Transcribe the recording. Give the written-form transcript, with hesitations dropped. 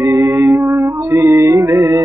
ছিলে।